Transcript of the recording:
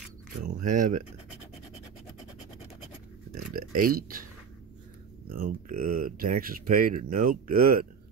Don't have it. And the 8. No good. Taxes paid are no good.